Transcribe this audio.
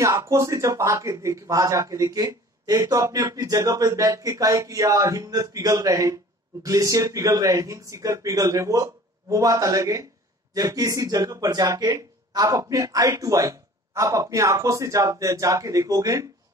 आंखों से जब वहां जाके देखे, एक तो अपनी अपनी जगह पर बैठ के कहे कि यार हिमनद पिघल रहे हैं, ग्लेशियर पिघल रहे हैं, हिम शिखर पिघल रहे हैं, वो बात अलग है। जबकि इसी जगह पर जाके आप अपने आई टू आई, आप अपनी आंखों से जाके देखोगे।